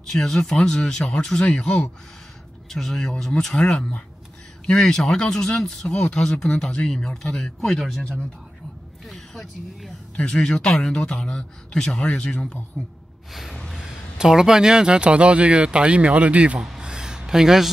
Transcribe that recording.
也是防止小孩出生以后就是有什么传染嘛。因为小孩刚出生之后他是不能打这个疫苗，他得过一段时间才能打，是吧？对，过几个月。对，所以就大人都打了，对小孩也是一种保护。找了半天才找到这个打疫苗的地方，它应该是。